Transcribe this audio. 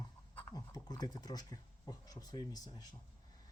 О, покрутити трошки, о, щоб своє місце знайшло.